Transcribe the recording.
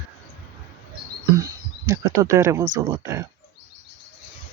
Яке то дерево золоте.